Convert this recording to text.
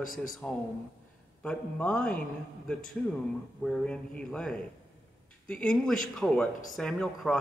Was his home, but mine the tomb wherein he lay. The English poet Samuel.